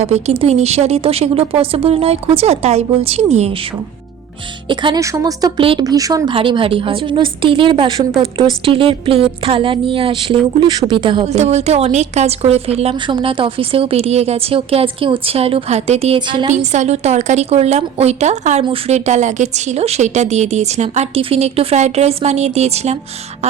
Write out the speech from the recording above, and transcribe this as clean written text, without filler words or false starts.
হবে, কিন্তু ইনিশিয়ালি তো সেগুলো পসিবল নয় খোঁজা, তাই বলছি নিয়ে এসো। এখানে সমস্ত প্লেট ভীষণ ভারী ভারী হয়, জন্য স্টিলের বাসনপত্র, স্টিলের প্লেট, থালা নিয়ে আসলে ওগুলো সুবিধা হবে। বলতে বলতে অনেক কাজ করে ফেললাম। সোমনাথ অফিসেও বেরিয়ে গেছে। ওকে আজকে উচ্ছে আলু ভাতে দিয়েছিলাম, বিনস আলুর তরকারি করলাম ওইটা, আর মুসুরের ডাল আগে ছিল সেইটা দিয়ে দিয়েছিলাম, আর টিফিনে একটু ফ্রায়েড রাইস বানিয়ে দিয়েছিলাম।